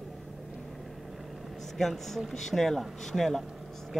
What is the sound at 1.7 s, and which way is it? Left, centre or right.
Speech, centre.